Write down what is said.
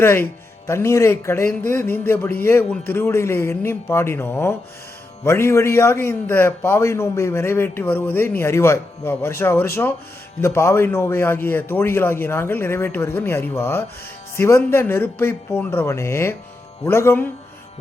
தண்ணீரை கடைந்து நீந்தபடியே உன் திருவடிகளை எண்ணி பாடினோம். வழி வழியாக இந்த பாவை நோன்பை நிறைவேற்றி வருவதை நீ அறிவாய். வருஷா வருஷம் இந்த பாவை நோவை ஆகிய தோழிகளாகிய நாங்கள் நிறைவேற்றி வருகிற நீ அறிவா. சிவந்த நெருப்பை போன்றவனே, உலகம்.